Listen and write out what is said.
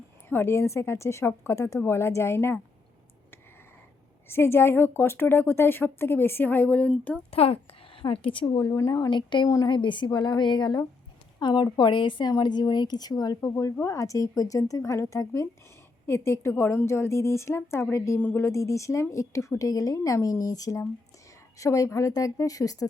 অডিয়েন্সের কাছে সব কথা তো বলা যায় না। সে যাই হোক, কষ্টটা কোথায় সব থেকে বেশি হয় বলুন তো? থাক, আর কিছু বলবো না, অনেকটাই মনে হয় বেশি বলা হয়ে গেল। আবার পরে এসে আমার জীবনের কিছু গল্প বলবো। আজ এই পর্যন্তই, ভালো থাকবেন। এতে একটু গরম জল দিয়ে দিয়েছিলাম, তারপরে ডিমগুলো দিয়ে দিয়েছিলাম, একটু ফুটে গেলেই নামিয়ে নিয়েছিলাম। সবাই ভালো থাকবেন, সুস্থ।